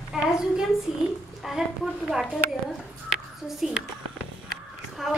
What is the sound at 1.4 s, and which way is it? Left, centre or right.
Speech, centre.